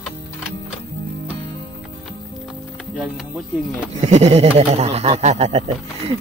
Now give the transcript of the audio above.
Dân không có chuyên nghiệp.